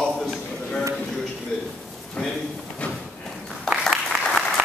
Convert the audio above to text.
Office of the American Jewish Committee. Randy?